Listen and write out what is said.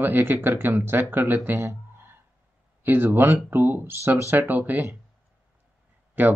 एक एक करके हम चेक कर लेते हैं। Is 1 2 subset of A? क्या?